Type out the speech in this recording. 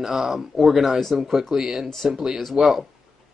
organize them quickly and simply as well.